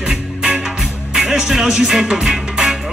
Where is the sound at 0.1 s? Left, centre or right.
Centre.